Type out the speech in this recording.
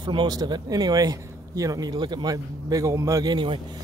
For most of it. Anyway, you don't need to look at my big old mug anyway.